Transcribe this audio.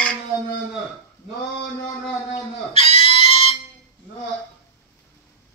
No, no, no. No, no, no, no, no. No.